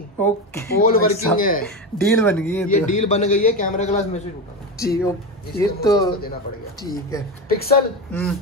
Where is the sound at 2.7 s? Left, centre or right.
Centre.